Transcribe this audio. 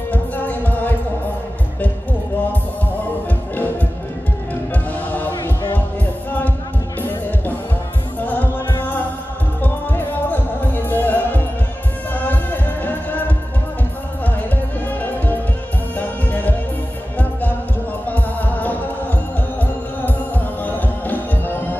ทั้งได้ไม้ทองเป็นคู่ครองของเธอ กราบวิงวอนเทพไทยเทวาภาวนาขอให้เราได้เจอ สายแน่ขอให้อายและเธอรักกันแน่เด้อรักกันชั่วฟ้า มา